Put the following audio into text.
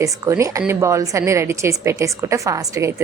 చేసుకొని అన్ని బాల్స్ అన్ని రెడీ చేసి పెట్టేసుకుంటే ఫాస్ట్గా అవుతుంది.